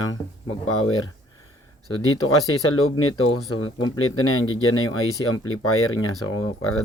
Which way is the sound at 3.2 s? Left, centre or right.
Left.